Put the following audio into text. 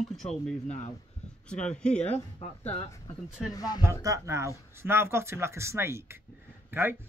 Control move now. So go here, like that, I can turn it round like that now. So now I've got him like a snake. Okay?